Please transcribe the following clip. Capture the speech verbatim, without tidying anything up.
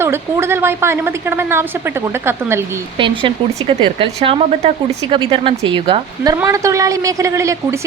കൂടുതൽ വായ്പ അനുവദിക്കണമെന്നാവശ്യപ്പെട്ടുകൊണ്ട് കത്ത് നൽകി. പെൻഷൻ കുടിശ്ശിക തീർക്കൽ, ക്ഷാമബത്ത കുടിശ്ശിക വിതരണം ചെയ്യുക, നിർമ്മാണ തൊഴിലാളി മേഖലകളിലെ കുടിശ്ശിക.